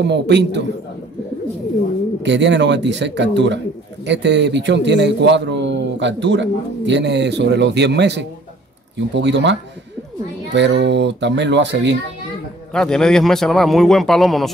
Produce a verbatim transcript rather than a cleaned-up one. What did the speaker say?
Pinto, que tiene noventa y seis capturas. Este pichón tiene cuatro capturas, tiene sobre los diez meses y un poquito más, pero también lo hace bien. Ah, tiene diez meses nada más, muy buen palomo.